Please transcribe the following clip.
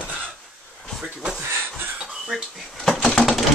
Ricky, what the? Ricky.